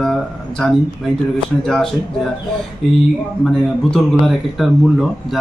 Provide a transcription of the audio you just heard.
জানি বা ইন্টারোগেশনে যা আসে যে এই মানে বোতলগুলোর এক একটার মূল্য যা।